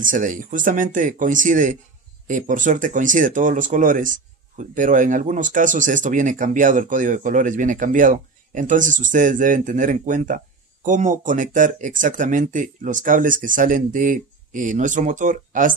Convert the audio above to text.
CDI. Justamente coincide, por suerte coincide todos los colores, pero en algunos casos esto viene cambiado, el código de colores viene cambiado. Entonces ustedes deben tener en cuenta cómo conectar exactamente los cables que salen de nuestro motor hasta